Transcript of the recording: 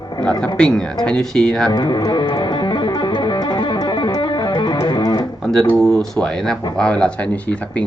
เวลา tapping เนี่ยใช้นิ้วชี้นะฮะ มันจะดูสวยนะผมว่าเวลาใช้นิ้วชี้ tapping.